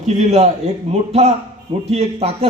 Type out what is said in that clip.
वकिलीला एक मोठी एक ताकद.